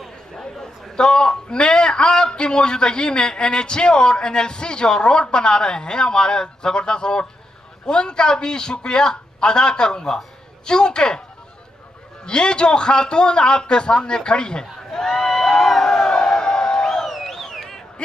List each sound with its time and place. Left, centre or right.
0.9 s a man's voice: left
12.3 s a man's voice: left; by 16.1 s centre
16.1 s crowd: left
17.0 s a sound: centre